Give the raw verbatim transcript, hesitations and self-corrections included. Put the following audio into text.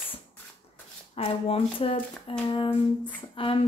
I wanted, and I'm